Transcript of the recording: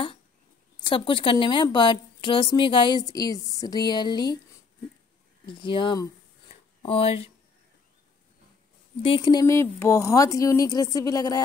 सब कुछ करने में, but trust me guys is really yum और देखने में बहुत यूनिक रेसिपी लग रहा है।